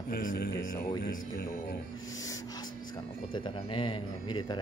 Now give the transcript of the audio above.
ったりするケースは多いですけど、あ、そうですか、残ってたらね、見れたら。